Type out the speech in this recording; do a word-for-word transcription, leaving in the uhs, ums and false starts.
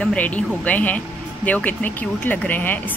हम रेडी हो गए हैं, देखो कितने क्यूट लग रहे हैं। इस।